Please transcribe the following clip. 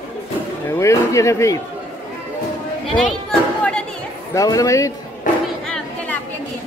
And where you get your feet? Then I eat more than this. That what I eat? Tilapia again.